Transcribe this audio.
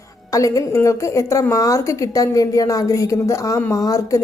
അല്ലെങ്കിൽ നിങ്ങൾക്ക് എത്ര മാർക്ക് കിട്ടാൻ വേണ്ടിയാണ് ആഗ്രഹിക്കുന്നത്, ആ മാർക്ക്.